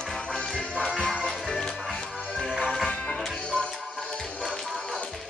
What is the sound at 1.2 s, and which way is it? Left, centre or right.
Music, centre.